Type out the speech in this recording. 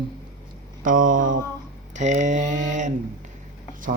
ตอบแทน